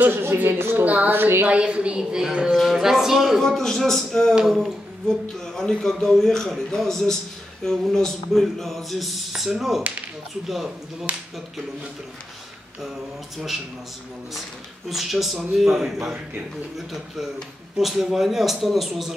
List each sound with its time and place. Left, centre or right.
0.0 s a woman's voice: right
0.8 s speech: right
1.1 s a woman's voice: right
1.5 s a woman's voice: right; by 3.4 s centre
3.4 s a man's voice: centre
4.4 s speech: centre
5.4 s a man's voice: centre
7.6 s a sound: centre
10.5 s speech: centre
14.9 s a sound: centre
15.5 s speech: centre
16.7 s a sound: centre